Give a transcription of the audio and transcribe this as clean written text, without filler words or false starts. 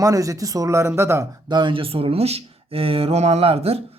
Roman özeti sorularında da daha önce sorulmuş romanlardır.